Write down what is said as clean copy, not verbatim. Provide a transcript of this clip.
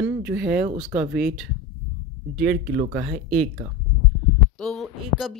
जो है उसका वेट 1.5 किलो का है एक का। तो एक अब।